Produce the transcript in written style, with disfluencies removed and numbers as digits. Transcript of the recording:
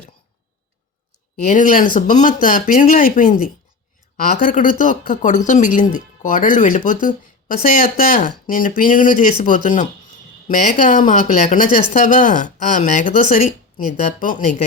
ఏనుగులాంటి సుబ్బమ్మత్త పీనుగులా అయిపోయింది. ఆఖరి కొడుకుతో ఒక్క కొడుకుతో మిగిలింది. కోడళ్ళు వెళ్ళిపోతూ, వసయ్య అత్త, నిన్ను పీనుగును చేసిపోతున్నాం, మేక మాకు లేకుండా చేస్తావా? ఆ మేకతో సరి నీ దర్పం, నీ.